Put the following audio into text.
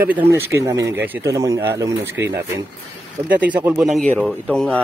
Kapit namin yung screen namin yan guys. Ito naman aluminum screen natin. Pagdating sa kulbo ng yero, itong